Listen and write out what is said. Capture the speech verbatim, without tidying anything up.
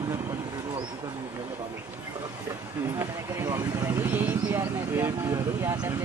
పనిచేయలేదు, వాళ్ళ జీతాలు ఈ నెల రాలేదు. వాళ్ళ దగ్గర ఏం లేదు. ఏఈపీఆర్. ఏఈపీఆర్.